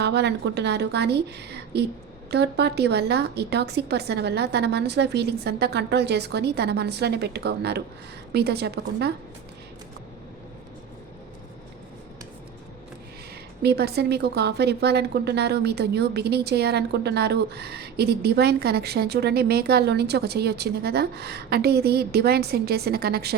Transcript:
రావాలనుకుంటున్నారు. కానీ ఈ third party వల్ల, ఈ టాక్సిక్ పర్సన్ వల్ల తన మనసులో ఫీలింగ్స్ అంతా కంట్రోల్ చేసుకొని తన మనసులోనే పెట్టుకో ఉన్నారు, మీతో చెప్పకుండా. మీ పర్సన్ మీకు ఒక ఆఫర్ ఇవ్వాలనుకుంటున్నారు, మీతో న్యూ బిగినింగ్ చేయాలనుకుంటున్నారు. ఇది డివైన్ కనెక్షన్. చూడండి, మేఘాల్లో నుంచి ఒక చెయ్యి వచ్చింది కదా, అంటే ఇది డివైన్ సెండ్ చేసిన కనెక్షన్.